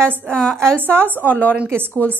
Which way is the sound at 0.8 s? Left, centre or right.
Right.